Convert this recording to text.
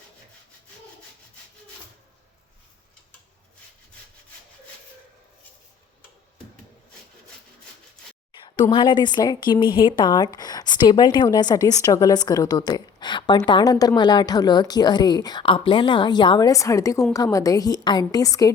तुम्हाला दिसलंय की मी हे ताट स्टेबल ठेवण्यासाठी स्ट्रगलच करत होते, पण त्यानंतर मला आठवलं की अरे, आपल्याला यावेळेस हळदी कुंकामध्ये ही अँटी स्किड.